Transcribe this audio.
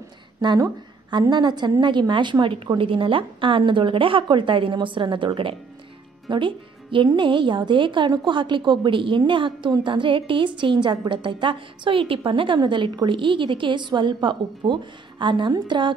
ನಾನು ಅನ್ನನ ಚೆನ್ನಾಗಿ ಮ್ಯಾಶ್ ಮಾಡಿಟ್ಕೊಂಡಿದ್ದೀನಲ್ಲ, ಆ ಅನ್ನದೊಳಗಡೆ ಹಾಕ್ಕೊಳ್ತಾ ಇದ್ದೀನಿ, ಮೊಸರನ್ನದೊಳಗಡೆ. ನೋಡಿ, ಎಣ್ಣೆ ಯಾವುದೇ ಕಾರಣಕ್ಕೂ ಹಾಕ್ಲಿಕ್ಕೆ ಹೋಗ್ಬಿಡಿ. ಎಣ್ಣೆ ಹಾಕ್ತು ಅಂತಂದರೆ ಟೇಸ್ಟ್ ಚೇಂಜ್ ಆಗಿಬಿಡುತ್ತಾಯ್ತಾ. ಸೊ ಈ ಟಿಪ್ಪನ್ನು ಗಮನದಲ್ಲಿಟ್ಕೊಳ್ಳಿ. ಈಗ ಇದಕ್ಕೆ ಸ್ವಲ್ಪ ಉಪ್ಪು, ಆ ನಂತರ